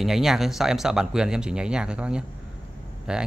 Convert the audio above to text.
Nháy nhạc thôi, sợ em sợ bản quyền thì em chỉ nháy nhạc thôi các bác nhé. Đấy, anh.